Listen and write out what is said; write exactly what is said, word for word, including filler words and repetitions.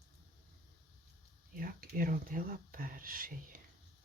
Як і робила перший.